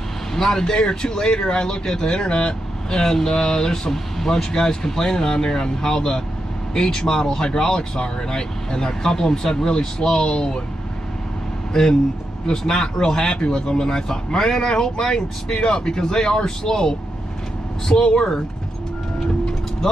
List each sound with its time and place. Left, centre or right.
0.3 s speech: centre
11.7 s speech: centre
19.2 s vehicle: centre